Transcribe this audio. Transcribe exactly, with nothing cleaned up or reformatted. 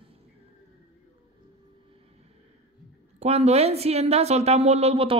Cuando encienda, soltamos los botones.